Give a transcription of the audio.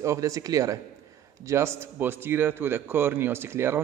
Of the sclera just posterior to the corneoscleral.